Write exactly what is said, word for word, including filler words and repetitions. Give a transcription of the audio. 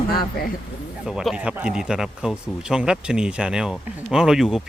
มาแฟน สวัสดีครับ ยินดีต้อนรับเข้าสู่ช่องรัชนีชาแนลเราอยู่กับ